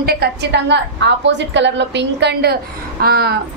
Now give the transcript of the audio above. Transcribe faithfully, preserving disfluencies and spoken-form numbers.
ఖచ్చితంగా ఆపోజిట్ కలర్లో pink and.